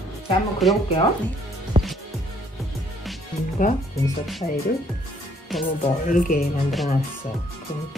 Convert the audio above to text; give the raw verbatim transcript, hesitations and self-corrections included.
자, 한번 그려볼게요. 네. 눈과 눈썹 사이를 너무 멀게 만들어놨어. 그러니까.